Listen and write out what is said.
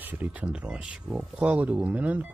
Return 들어가시고 코하고도 보면은.